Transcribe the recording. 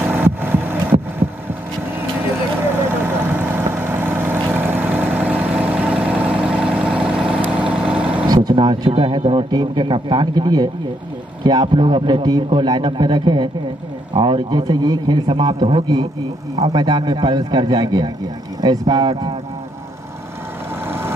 सूचना आ चुका है दोनों टीम के कप्तान के लिए कि आप लोग अपने टीम को लाइनअप में रखें और जैसे ये खेल समाप्त होगी आप मैदान में प्रवेश कर जाएंगे। इस बार।